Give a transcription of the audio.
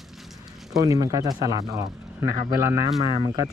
พวกนี้มันก็จะสลัดออกนะครับ เวลาน้ำมามันก็